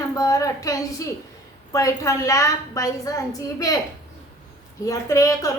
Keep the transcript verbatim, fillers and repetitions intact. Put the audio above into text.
Number अठ्ठ्याऐंशी, पैठणला बाईसांची भेट. यात्रेकरू.